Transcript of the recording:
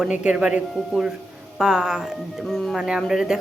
অনেকের বাড়ি কুকুর পা মানে আমরা।